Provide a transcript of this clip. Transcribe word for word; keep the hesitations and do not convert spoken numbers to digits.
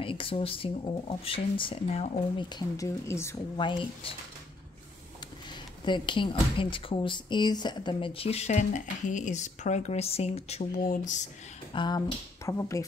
Exhausting all options. Now all we can do is wait. The King of Pentacles is the Magician. He is progressing towards um, probably